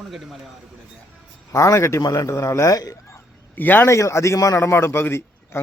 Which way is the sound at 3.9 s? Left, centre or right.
Left.